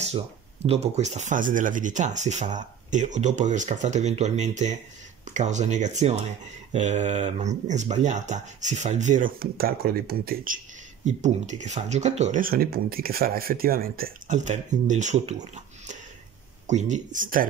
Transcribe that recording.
Dopo questa fase dell'avidità si farà, e dopo aver scartato eventualmente causa negazione sbagliata, si fa il vero calcolo dei punteggi. I punti che fa il giocatore sono i punti che farà effettivamente nel suo turno. Quindi